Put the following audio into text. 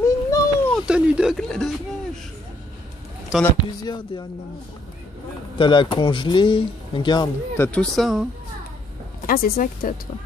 Mais non, tenue de neige. T'en as plusieurs, des Anna. T'as la congelée, regarde, t'as tout ça, hein. Ah, c'est ça que t'as, toi.